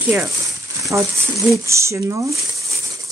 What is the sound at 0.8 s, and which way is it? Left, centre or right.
Speech, right.